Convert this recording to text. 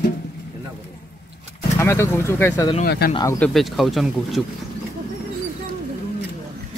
ଆମେ ତ ଗୁପଚୁପ୍ ଖାଇ ସାରିଲୁ, ଏଖେନ୍ ଆଉ ଗୁଟେ ବେଚ୍ ଖାଉଛନ୍ ଗୁପଚୁପ୍।